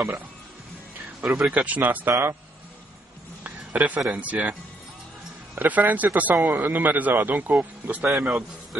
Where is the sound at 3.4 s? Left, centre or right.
Right.